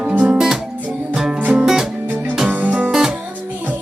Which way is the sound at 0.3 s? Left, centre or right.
Centre.